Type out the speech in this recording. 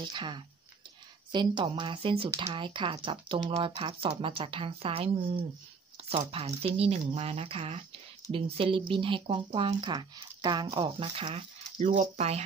ค่ะ เส้นต่อมาเส้นสุดท้ายค่ะ จับตรงรอยพับสอดมาจากทางซ้ายมือ สอดผ่านเส้นที่1มานะคะ ดึงเส้นริบบิ้นให้กว้างๆค่ะ กางออกนะคะ รวบปลาย